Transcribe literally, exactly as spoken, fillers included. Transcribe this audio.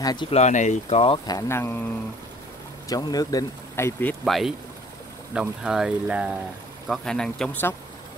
Hai chiếc loa này có khả năng chống nước đến a pê ích bảy, đồng thời là có khả năng chống sốc.